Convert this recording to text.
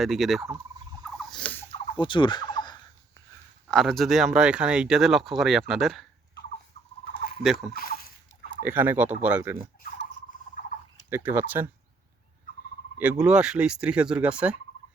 এদিকে দেখুন প্রচুর। আর যদি আমরা এখানে এইটাতে লক্ষ্য করি আপনাদের, দেখুন এখানে কত পরাগরেণু দেখতে পাচ্ছেন। এগুলো আসলে স্ত্রী খেজুর গাছে।